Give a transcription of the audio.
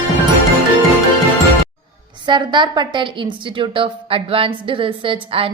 Sardar Patel Institute of Advanced Research and